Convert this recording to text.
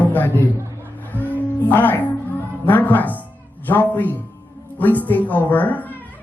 Daddy. Alright, Norquest, Joffrey, please take over.